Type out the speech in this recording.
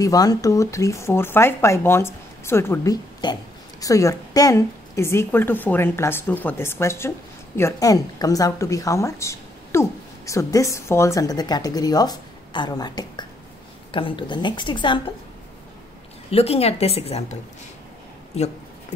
1, 2, 3, 4, 5 pi bonds. So it would be 10. So your 10 is equal to 4n plus 2 for this question. Your n comes out to be how much? 2. So this falls under the category of aromatic. Coming to the next example. Looking at this example, your